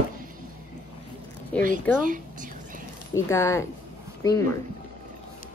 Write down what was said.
Here we go. We got 3 more.